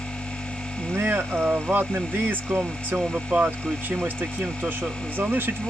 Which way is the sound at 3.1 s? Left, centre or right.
Right.